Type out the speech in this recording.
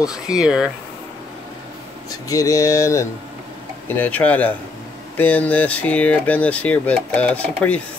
Here to get in and, you know, try to bend this here, bend this here, but some pretty